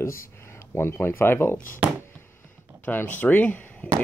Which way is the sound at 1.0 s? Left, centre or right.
Left.